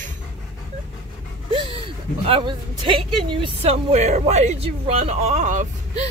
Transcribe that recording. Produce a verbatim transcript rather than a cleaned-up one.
I was taking you somewhere. Why did you run off?